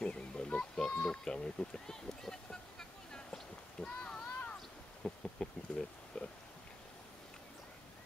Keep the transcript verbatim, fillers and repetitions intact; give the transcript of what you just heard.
Börjar locka, locka med Coca-Cola. Skvätter.